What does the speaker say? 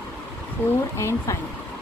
4 and 5.